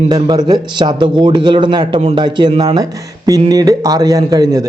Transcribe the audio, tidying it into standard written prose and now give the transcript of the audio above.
Hindenburg ശതകോടികളുടെ നേട്ടമുണ്ടാക്കി എന്നാണ് പിന്നീട് അറിയാൻ കഴിഞ്ഞത്.